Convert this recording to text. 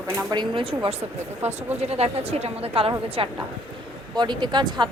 Number ইম রয়েছে হোয়াটসঅ্যাপে। তো first of all যেটা দেখাচ্ছি, এটার মধ্যে কালার হবে চারটা, বডিতে কাজ, হাত।